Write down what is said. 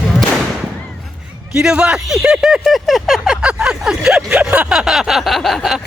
কি রে ভাই?